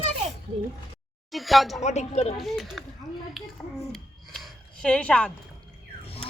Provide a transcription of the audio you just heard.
জামা ঠিক করে। সেই স্বাদ।